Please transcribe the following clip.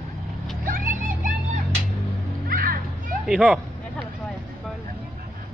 Hijo. Déjalo que vaya.